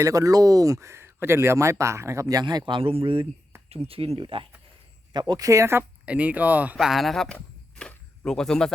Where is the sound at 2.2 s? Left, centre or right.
Right.